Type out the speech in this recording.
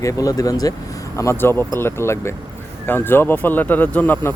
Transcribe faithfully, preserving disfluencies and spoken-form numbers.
বলে দিবেন যে আমার job offer letter লাগবে, কারণ জব অফার লেটারের জন্য আপনার।